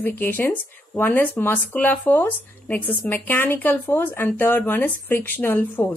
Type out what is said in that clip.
Classifications. One is muscular force, next is mechanical force, and third one is frictional force.